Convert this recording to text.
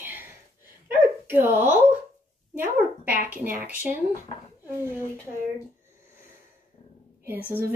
There we go. Now we're back in action. I'm really tired. Okay, this is a